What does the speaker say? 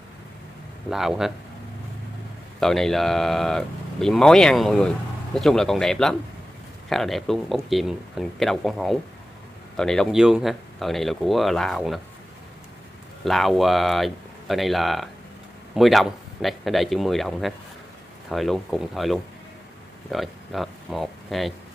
Lào ha. Tờ này là bị mối ăn mọi người, nói chung là còn đẹp lắm, khá là đẹp luôn, bóng chìm hình cái đầu con hổ. Tờ này Đông Dương ha, tờ này là của Lào nè. Lào, tờ này là 10 đồng, đây nó để chữ 10 đồng ha. Thời luôn, cùng thời luôn. Rồi đó, 1 2.